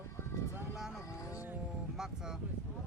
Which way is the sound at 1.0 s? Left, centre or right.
Left.